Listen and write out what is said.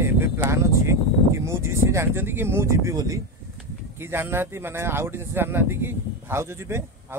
ଏବେ ପ୍ଲାନ୍ ଅଛି କି ମୁଁ ଯିବି। ସେ ଜାଣିଛନ୍ତି କି ମୁଁ ଯିବି ବୋଲି, କି ଜାଣିନାହାନ୍ତି। ମାନେ ଆଉ ଗୋଟେ ଜିନିଷ ଜାଣିନାହାନ୍ତି କି ଭାଉଜ ଯିବେ ଆଉ।